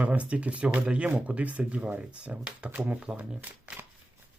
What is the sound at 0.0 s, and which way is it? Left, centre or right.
Speech, right.